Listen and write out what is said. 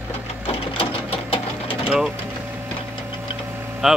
So I